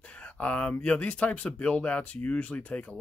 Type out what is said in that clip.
You know, these types of build outs usually take a